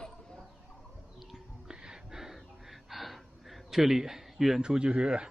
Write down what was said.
这里远处就是。